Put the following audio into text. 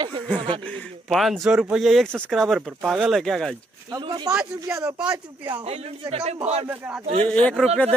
500 रुपया एक सब्सक्राइबर पर, पागल है क्या गाइस? हमको 5 रुपया दो, 5 रुपया, हम इनसे कम भाव में करा। 1 रुपया।